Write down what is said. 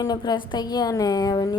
Fresh થઈ ગયા અને હવે.